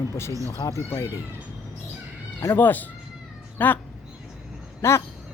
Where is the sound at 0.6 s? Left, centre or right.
Left.